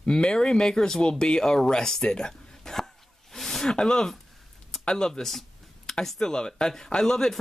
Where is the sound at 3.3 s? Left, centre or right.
Centre.